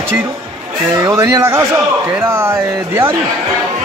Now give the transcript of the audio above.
Chiro, que yo tenía en la casa, que era diario.